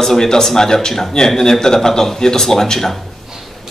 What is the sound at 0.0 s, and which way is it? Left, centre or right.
Speech, centre.